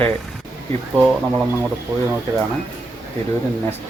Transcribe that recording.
ഇപ്പോൾ നമ്മളൊന്നങ്ങോട്ട് പോയി നോക്കിയതാണ്. തിരൂർ നെസ്റ്റ്.